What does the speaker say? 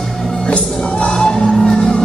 Esmeralda.